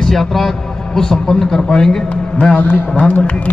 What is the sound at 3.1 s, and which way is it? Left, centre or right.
Speech, left.